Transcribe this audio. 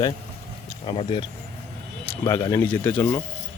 আমাদের বাগানে নিজেদের জন্য।